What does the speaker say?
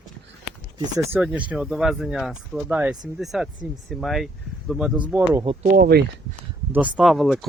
Після сьогоднішнього довезення складає 77 сімей. До медозбору готовий. Доставили.